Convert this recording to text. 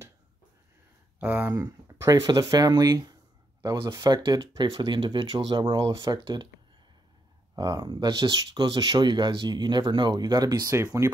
Pray for the family that was affected. Pray for the individuals that were all affected. That just goes to show you guys, you never know. You got to be safe. When you